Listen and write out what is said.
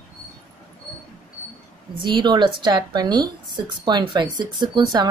ஜீரோவில் ஸ்டார்ட் பண்ணி 6.5, 6க்கும் 7.